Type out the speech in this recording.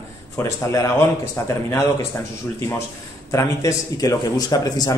Forestal de Aragón, que está terminado, que está en sus últimos trámites y que lo que busca precisamente